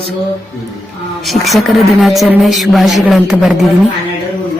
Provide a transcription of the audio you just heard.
ಶಿಕ್ಷಕರ ದಿನಾಚರಣೆ ಶುಭಾಶಯಗಳಂತ ಬರೆದಿದ್ದೀನಿ.